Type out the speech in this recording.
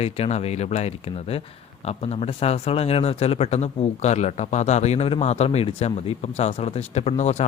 റേറ്റാണ് അവൈലബിൾ ആയിരിക്കുന്നത്. അപ്പം നമ്മുടെ സഹസ്രദളം എങ്ങനെയാണെന്ന് വെച്ചാൽ പെട്ടെന്ന് പൂക്കാറില്ല കേട്ടോ. അപ്പോൾ അത് അറിയുന്നവർ മാത്രം മേടിച്ചാൽ മതി. ഇപ്പം സഹസ്രദളത്തിന് ഇഷ്ടപ്പെടുന്ന കുറച്ച്.